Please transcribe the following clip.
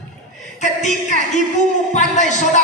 Ketika ibumu pandai.